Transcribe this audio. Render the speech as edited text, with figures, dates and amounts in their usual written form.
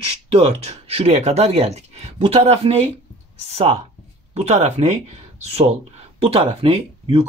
4. Şuraya kadar geldik. Bu taraf ne? Sağ. Bu taraf ne? Sol. Bu taraf ne? Yukarı.